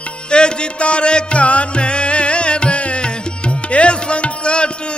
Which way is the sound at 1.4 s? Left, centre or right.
Left.